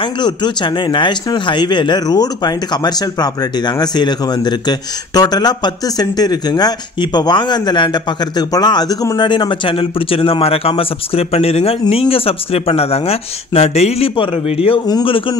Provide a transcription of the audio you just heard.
Bangalore to Chennai national ஹைவேல road point commercial property தாங்க சேலுக்கு வந்திருக்கு. டோட்டலாக 10 சென்ட் இருக்குங்க. இப்போ வாங்க அந்த லேண்டை பார்க்கறதுக்கு போகலாம். அதுக்கு முன்னாடி நம்ம சேனல் பிடிச்சிருந்தா மறக்காமல் சப்ஸ்கிரைப் பண்ணிடுங்க. நீங்கள் சப்ஸ்கிரைப் பண்ணாதாங்க நான் டெய்லி போடுற வீடியோ உங்களுக்கு.